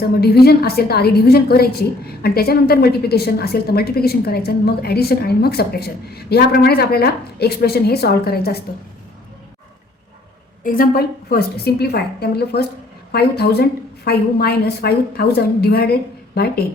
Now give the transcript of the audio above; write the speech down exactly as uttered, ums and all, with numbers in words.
मग डिव्हिजन असेल तर आधी डिव्हिजन करायची आणि त्याच्यानंतर मल्टिप्लिकेशन असेल तर मल्टिप्लिकेशन करायचं आणि मग ॲडिशन आणि मग सबट्रॅक्शन. याप्रमाणेच आपल्याला एक्सप्रेशन हे सॉल्व्ह करायचं असतं. Example first, simplify. त्यामधलं first, five thousand five minus five thousand divided by ten.